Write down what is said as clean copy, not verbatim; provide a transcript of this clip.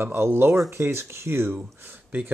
A lowercase q, because